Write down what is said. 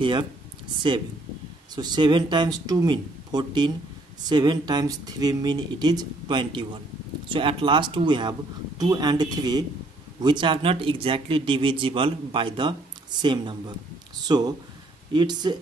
Here 7. So 7 times 2 mean 14, 7 times 3 mean it is 21. So at last we have 2 and 3 which are not exactly divisible by the same number. So its